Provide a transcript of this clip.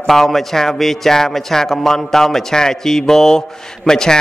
បោ មច្ឆាវាចា មច្ឆាកម្មន្តោ មច្ឆាជីវោ មច្ឆា។